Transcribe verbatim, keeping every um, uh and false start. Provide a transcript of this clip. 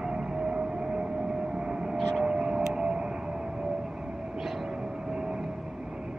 (no speech)